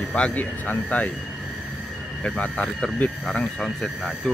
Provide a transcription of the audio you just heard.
Pagi santai, lihat matahari terbit, sekarang sunset. Nah itu